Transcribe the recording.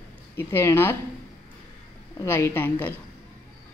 इथे येणार right angle.